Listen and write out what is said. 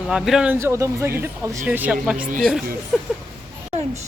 Bir an önce odamıza gidip alışveriş yapmak istiyorum.